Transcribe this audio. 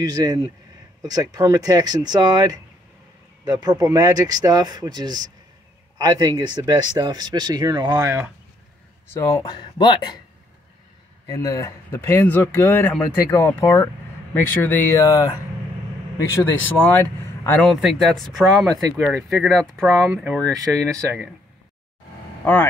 Using, looks like Permatex inside, the Purple Magic stuff, which is, I think, is the best stuff, especially here in Ohio. So, but, and the pins look good. I'm gonna take it all apart, make sure they slide. I don't think that's the problem. I think we already figured out the problem, and we're gonna show you in a second. All right.